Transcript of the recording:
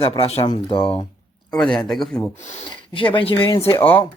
Zapraszam do oglądania tego filmu. Dzisiaj będzie mniej więcej o